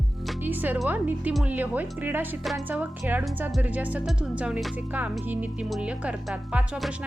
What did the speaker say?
ही सर्व नीतिमूल्य होय. क्रीडा क्षेत्रांचा व खेळाडूंचा दर्जा सतत उंचावण्याचे काम ही नीतिमूल्य करतात. पाचवा प्रश्न.